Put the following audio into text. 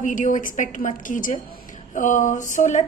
Video expect मत कीजिए। So let's